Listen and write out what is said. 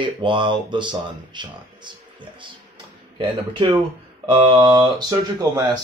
While the sun shines. Yes. Okay, number two, surgical mask.